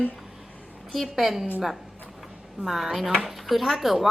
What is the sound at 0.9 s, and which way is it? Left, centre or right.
Speech, centre.